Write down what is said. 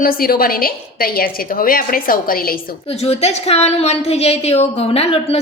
શીરો બનીને તૈયાર છે. તો હવે આપણે સર્વ કરી લઈશું. તો જોતા જ ખાવાનું મન થઈ જાય તેવો ઘઉંના લોટનો.